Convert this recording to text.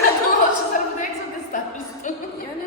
Я думала, що зараз буде як завжди старосту. Я не